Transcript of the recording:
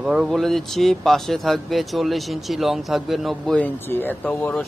আবারও বলে দিচ্ছি, পাশে থাকবে 40 ইঞ্চি, লং থাকবে 90 ইঞ্চি। এত বড়।